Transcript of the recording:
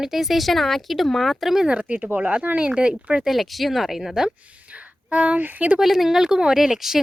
Monetisation ആക്കിയിട്ട് മാത്രമേ നിർത്തിയിട്ട് പോകുള്ളൂ. അതാണ് എന്റെ ഇപ്പോഴത്തെ ലക്ഷ്യം എന്ന് പറയുന്നത്. ഇതുപോലെ നിങ്ങൾക്കും ഓരോ ലക്ഷ്യം.